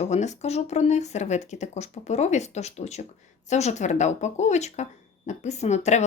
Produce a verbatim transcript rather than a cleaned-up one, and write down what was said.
Не скажу про них. Серветки також паперові, сто штучок. Це вже тверда упаковочка. Написано Travel.